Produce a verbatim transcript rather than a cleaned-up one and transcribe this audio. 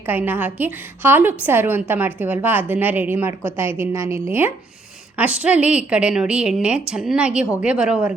ಕಾಯಿನ ಹಾಕಿ ಹಾಲು ಉಪ್ಸಾರು ಅಂತ ಮಾಡ್ತೀವಲ್ವ, ಅದನ್ನು ರೆಡಿ ಮಾಡ್ಕೋತಾ ಇದ್ದೀನಿ ನಾನಿಲ್ಲಿ. ಅಷ್ಟರಲ್ಲಿ ಈ ಕಡೆ ನೋಡಿ, ಎಣ್ಣೆ ಚೆನ್ನಾಗಿ ಹೊಗೆ ಬರೋವರೆಗೂ.